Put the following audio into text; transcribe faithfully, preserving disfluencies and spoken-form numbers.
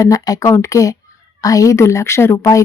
ತನ್ನ ಅಕೌಂಟ್ಗೆ ಐದು ಲಕ್ಷ ರೂಪಾಯಿ.